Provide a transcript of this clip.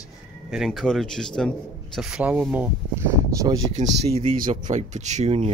It encourages them to flower more. So as you can see, these upright petunias.